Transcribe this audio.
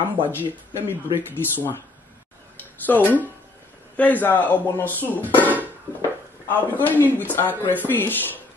Mgbajie. Let me break this one. So here is our ogbono soup. I'll be going in with our crayfish.